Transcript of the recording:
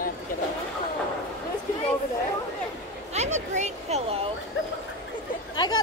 I have to get up. Over there. I'm a great pillow. I got